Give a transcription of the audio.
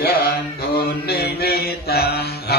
Yandunnimittaṃ